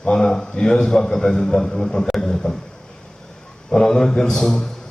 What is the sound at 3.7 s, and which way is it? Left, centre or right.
A man's voice, centre.